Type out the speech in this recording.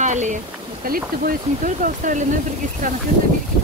Эвкалипты водятся не только в Австралии, но и в других странах Южной Америки.